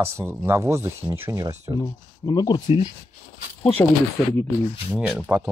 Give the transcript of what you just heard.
На воздухе ничего не растет. Ну, огурцы, видишь? Хочешь огурец, Дмитрий? Не, ну потом.